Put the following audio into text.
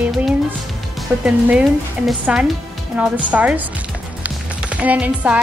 Aliens with the moon and the sun and all the stars. And then inside